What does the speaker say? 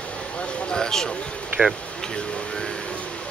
זה היה שוק. כן. כאילו.